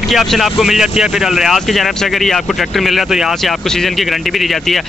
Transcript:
की ऑप्शन आपको मिल जाती है। फिर अल रियाज की जानिब से अगर ये आपको ट्रैक्टर मिल रहा है तो यहाँ से आपको सीजन की गारंटी भी दी जाती है।